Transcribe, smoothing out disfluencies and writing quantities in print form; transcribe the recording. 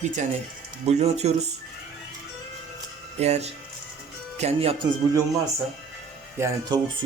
Bir tane bulyon atıyoruz. Eğer kendi yaptığınız bulyon varsa, yani tavuk suyu.